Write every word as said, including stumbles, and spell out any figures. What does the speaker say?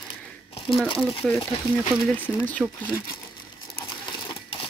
Bunları alıp böyle takım yapabilirsiniz. Çok güzel.